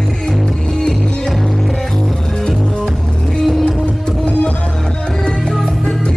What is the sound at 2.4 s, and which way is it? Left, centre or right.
Music, centre.